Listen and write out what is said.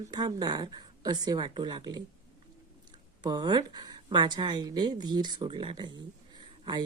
थांबणार असे वाटू लागले. पण माझ्या आईने धीर सोडला नाही. आई.